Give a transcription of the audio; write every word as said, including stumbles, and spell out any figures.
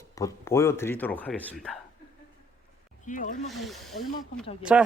보, 보여드리도록 하겠습니다. 뒤에 얼마큼 얼마큼 저기. 자.